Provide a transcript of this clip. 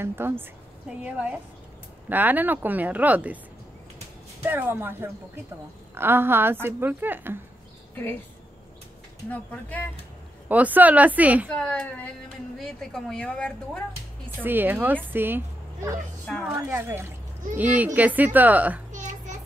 Entonces. Se lleva eso. La Are no comía arroz, dice. Pero vamos a hacer un poquito, ¿va? Ajá, sí, ¿por qué? ¿Crees? No, ¿por qué? ¿O solo así? Solo el menudito y como lleva verdura y Sí, eso sí. No le hagamos. Y quesito.